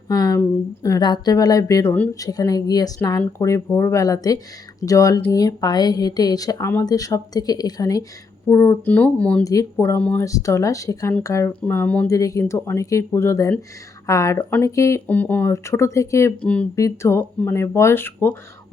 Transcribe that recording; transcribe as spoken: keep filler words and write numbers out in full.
রাত্রেবেলায় বেরোন, সেখানে গিয়ে স্নান করে ভোরবেলাতে জল নিয়ে পায়ে হেঁটে এসে আমাদের সবথেকে এখানে পুরনো মন্দির পোড়ামহেশতলা, সেখানকার মন্দিরে কিন্তু অনেকেই পুজো দেন। আর অনেকেই ছোটো থেকে বৃদ্ধ মানে বয়স্ক।